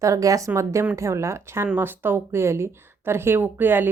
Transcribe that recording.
तर गॅस मध्यम ठेवला, छान मस्त उकळी आली. तर हे उकळी आली.